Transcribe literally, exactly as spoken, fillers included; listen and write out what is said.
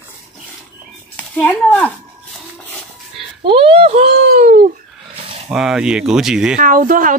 甜的吧？呜呼！哇，野枸杞的，好多好。